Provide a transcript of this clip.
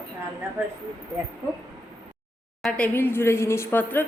রান্নাঘর শুধু দেখো, টেবিল জুড়ে জিনিসপত্র।